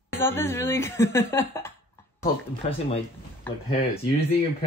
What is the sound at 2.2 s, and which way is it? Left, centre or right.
Speech, centre.